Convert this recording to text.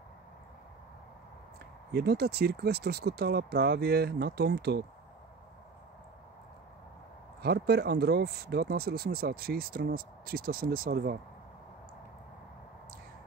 Jednota církve ztroskotala právě na tomto. Harper and Row 1983, strana 372.